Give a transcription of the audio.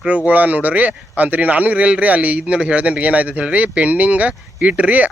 ನೋಡ್ರಿ ಅಂತ್ರಿ. ನಾನು ಇರಲ್ರಿ ಅಲ್ಲಿ ಇದನ್ನೆಲ್ಲ ಹೇಳ್ದೇನೆ ರೀ, ಏನಾಯ್ತು ಅಂತ ಹೇಳ್ರಿ. ಪೆಂಡಿಂಗ್ ಇಟ್ರಿ.